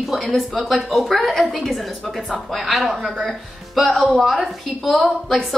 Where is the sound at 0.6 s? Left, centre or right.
Centre.